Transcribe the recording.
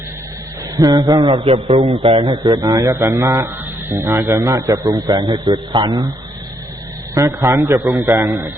สำหรับจะปรุงแต่งให้เกิดอายตนะ อายตนะจะปรุงแต่งให้เกิดขันธ์ ขันธ์จะปรุงแต่ง